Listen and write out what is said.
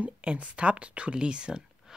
and stopped to listen.